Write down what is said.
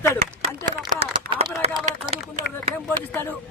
అంతే తప్ప ఆబరా గాబరా చదువుకున్నాడు రేపు ఏం బోధిస్తాడు?